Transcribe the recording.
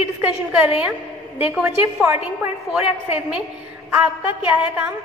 Discussion कर रहे हैं। देखो बच्चे, 14.4 एक्सरसाइज में आपका क्या है काम?